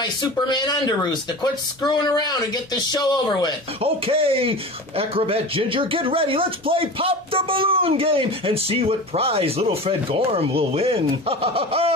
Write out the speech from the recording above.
My Superman underoos to quit screwing around and get this show over with. Okay, Acrobat Ginger, get ready. Let's play Pop the Balloon game and see what prize little Fred Gorm will win. Ha ha ha!